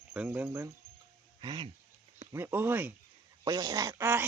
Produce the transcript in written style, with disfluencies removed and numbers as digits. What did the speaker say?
เบิ่ง เบิ่ง เบิ่ง หั่น โอ้ย โอ้ย โอ้ย โอ้ย โอ้ย